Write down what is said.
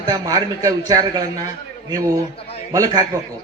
ಮಾರ್ಮಿಕ ವಿಚಾರಗಳನ್ನ ನೀವು ಮಲಕ್ ಹಾಕ್ಬೇಕು.